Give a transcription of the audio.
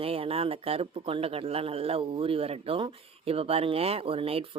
ஏன்னா அந்த கருப்பு கொண்டக்கடலாம் நல்லா ஊறி வரட்டும். இப்போ பாருங்கள், ஒரு நைட்.